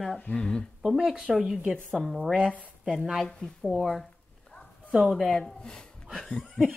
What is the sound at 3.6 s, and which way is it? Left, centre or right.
A woman's voice, centre.